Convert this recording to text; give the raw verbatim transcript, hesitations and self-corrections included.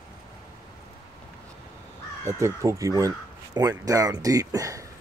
I think Pookie went went down deep.